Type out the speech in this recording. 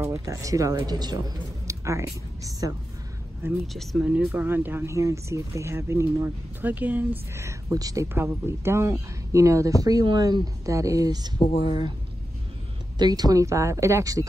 With that $2 digital. All right, so let me just maneuver on down here and see if they have any more plugins, which they probably don't. You know, the free one that is for $3.25, it actually